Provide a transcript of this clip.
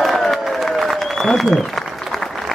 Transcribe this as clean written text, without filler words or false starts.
Danke.